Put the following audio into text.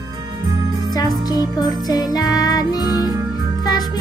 Z saskiej porcelany twarz.